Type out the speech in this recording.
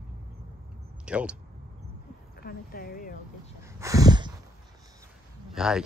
Killed. Chronic diarrhea will get you. Yikes.